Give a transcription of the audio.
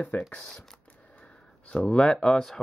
Mythics. So let us